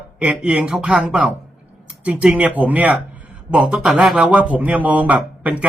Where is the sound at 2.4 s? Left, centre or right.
Right.